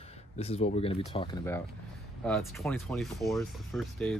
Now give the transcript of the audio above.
This is what we're going to be talking about. It's 2024. It's the first day.